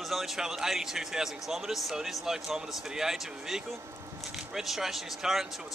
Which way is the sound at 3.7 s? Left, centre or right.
Right.